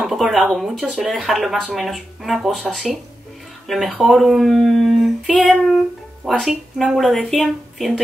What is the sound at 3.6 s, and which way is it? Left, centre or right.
Speech, centre.